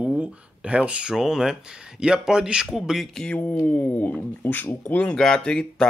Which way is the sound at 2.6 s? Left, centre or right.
Centre.